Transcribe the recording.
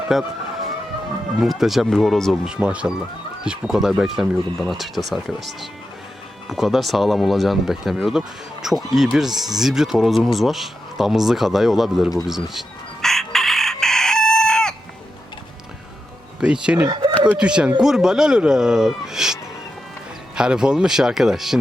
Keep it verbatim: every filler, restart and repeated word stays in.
Gerçekten muhteşem bir horoz olmuş maşallah. Hiç bu kadar beklemiyordum ben açıkçası arkadaşlar. Bu kadar sağlam olacağını beklemiyordum. Çok iyi bir zibrit horozumuz var. Damızlık adayı olabilir bu bizim için. Ben senin ötüşen kurban olurum. İşte. Herif olmuş arkadaş. Şimdi.